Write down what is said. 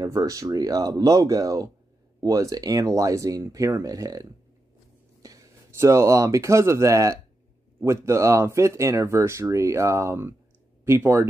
Anniversary logo was analyzing Pyramidhead. So because of that, with the 5th anniversary, people are